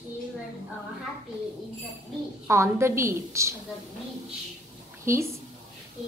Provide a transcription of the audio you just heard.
Children are happy in the beach. On the beach. On the beach. His.